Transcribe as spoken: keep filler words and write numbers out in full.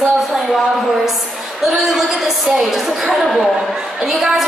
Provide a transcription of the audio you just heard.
Love playing Wild Horse. Literally, look at this stage. It's incredible. And you guys